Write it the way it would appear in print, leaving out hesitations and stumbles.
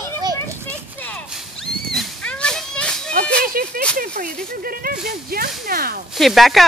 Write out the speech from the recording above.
Wait, fix it. I want to fix it. Okay, she fixed it for you. This is good enough. Just jump now. Okay, back up.